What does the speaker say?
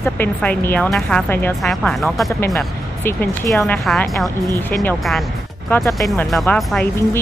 จะเป็นไฟเลี้ยวนะคะ ไฟเลี้ยวซ้ายขวาเนาะก็จะเป็นแบบ sequential นะคะ LED เช่นเดียวกัน ก็จะเป็นเหมือนแบบว่าไฟวิ่ง